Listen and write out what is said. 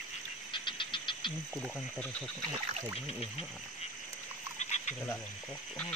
Ini kudu kana karesek saja ieu mah. Sudah bongkok. Oh.